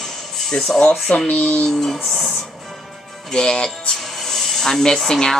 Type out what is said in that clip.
This also means that I'm missing out.